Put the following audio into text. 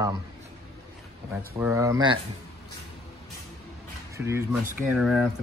That's where I'm at. Should have used my scanner right off the